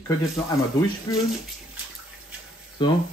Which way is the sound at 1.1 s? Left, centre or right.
Centre.